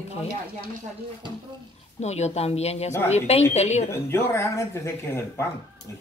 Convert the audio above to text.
No, ya me salí de control. No, yo también, ya subí 20 libras. Yo realmente sé que es el pan.